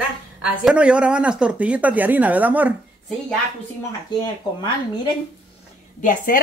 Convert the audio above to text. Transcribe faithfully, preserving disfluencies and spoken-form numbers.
Así. Bueno, y ahora van las tortillitas de harina, ¿verdad, amor? Sí, ya pusimos aquí en el comal, miren, de hacer.